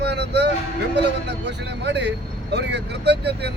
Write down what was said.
ಬೆಂಬಲವನ್ನು ಘೋಷಣೆ ಮಾಡಿ ಅವರಿಗೆ ಕೃತಜ್ಞತೆಯನ್ನು.